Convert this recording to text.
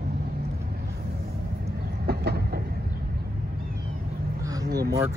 A little mark